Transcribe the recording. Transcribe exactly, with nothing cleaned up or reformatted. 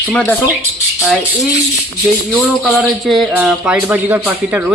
তোমরা দেখো, এই যে ইয়েলো কালারের যে পাইড বাজিগার পাখিটা রয়েছে।